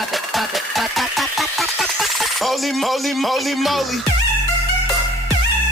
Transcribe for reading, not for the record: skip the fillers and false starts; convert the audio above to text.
Holy moly, moly, moly.